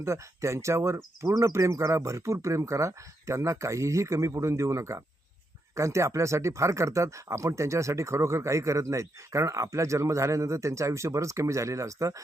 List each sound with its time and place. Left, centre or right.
0.0 s speech: right